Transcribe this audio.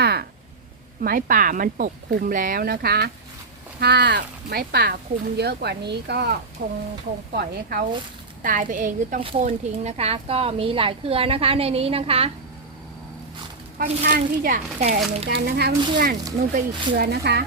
ไม้ป่ามันปกคลุมแล้วนะคะ ถ้าไม้ป่าคุมเยอะกว่านี้ก็คงปล่อยให้เขาตายไปเองหรือต้องโค่นทิ้งนะคะ ก็มีหลายเครือนะคะในนี้นะคะ ค่อนข้างที่จะแก่เหมือนกันนะคะเพื่อนๆนู่นก็อีกเครือนะคะ